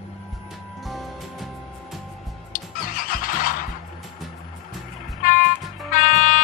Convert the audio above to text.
(no speech)